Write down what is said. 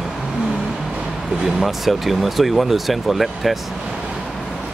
Could be a mast cell tumor. So you want to send for lab test?